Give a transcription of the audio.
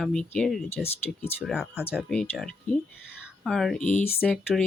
সিরামিকের just কিছু রাখা যাবে এটা আর কি। আর এই সেক্টরে।